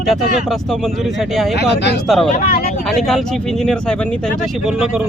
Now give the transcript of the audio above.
त्याचा जो प्रस्ताव मंजुरीसाठी आहे तो अंतिम स्तरावर आहे आणि काल चीफ इंजिनियर साहेबांनी त्यांच्याशी बोलणं करून.